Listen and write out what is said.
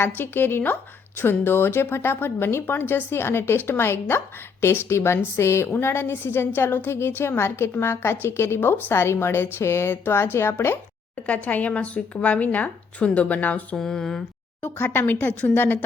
કાચી કેરીનો છુંદો, જે ફટાફટ બની પણ જશે અને ટેસ્ટમાં એકદમ ટેસ્ટી બનશે. ઉનાળાની સિઝન ચાલુ થઈ ગઈ છે, માર્કેટમાં કાચી કેરી બહુ સારી મળે છે. તો આજે આપણે તડકા છાયામાં સૂકવા વિના છુંદો બનાવશું. તો ખાટા મીઠા છુંદાને.